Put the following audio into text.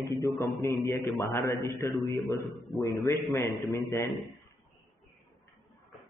कि जो company India के बाहर रजिस्टर्ड हुई है, बस वो investment means and.